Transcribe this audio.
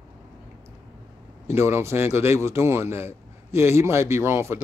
You know what I'm saying? Because they was doing that. Yeah, he might be wrong for